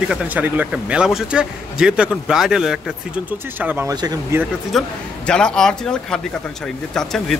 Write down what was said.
কাতান শাড়িগুলো একটা মেলা বসেছে, যেহেতু এখন ব্রাইডালের একটা সিজন চলছে, সারা বাংলাদেশে এখন বিয়ের একটা সিজন। যারা অরিজিনাল খাদ্য কাতান শাড়ি নিতে চাচ্ছেন,